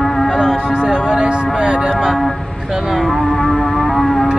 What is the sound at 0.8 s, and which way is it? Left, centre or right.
Music, left.